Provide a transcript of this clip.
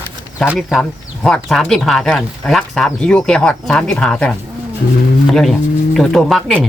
33ฮอด35เท่านั้นรักสามที่อยู่แค่ฮอด35เท่านั้น เดี๋ยวนี้ตัวมักนี่